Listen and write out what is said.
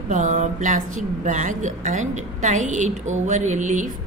plastic bag and tie it over a leaf.